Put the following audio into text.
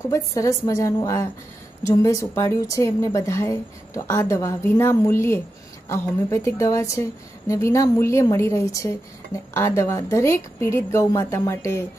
ખૂબ જ સરસ મજાનું આ ઝુંબેશ ઉપાડ્યું છે એમને બધાએ. તો આ દવા વિના મૂલ્યે, આ હોમિયોપેથિક દવા છે ને વિના મૂલ્યે મળી રહી છે ને આ દવા દરેક પીડિત ગૌ માતા માટે.